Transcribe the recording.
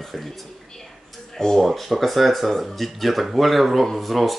Находиться. Вот. Что касается деток более взрослых,